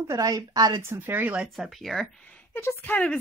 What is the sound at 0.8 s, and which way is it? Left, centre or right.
Speech, right.